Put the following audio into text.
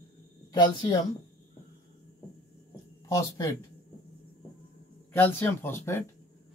Calcium phosphate, calcium phosphate.